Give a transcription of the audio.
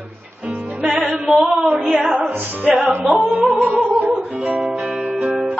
Memorias de amor.